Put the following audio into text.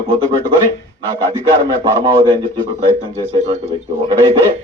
పొత్తు పెట్టుకుని నాకు అధికారమే పరమావధి అని చెప్పి ప్రయత్నం చేసేటువంటి వ్యక్తి ఒకడైతే.